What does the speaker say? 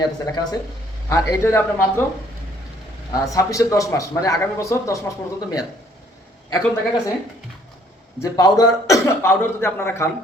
আছে লেখা আছে। আর এইটা হলো আপনার মাত্র 26-এর 10 মাস, মানে আগামী বছর 10 মাস পর্যন্ত মেয়াদ। এখন দেখা গেছে যে পাউডার যদি আপনারা খান।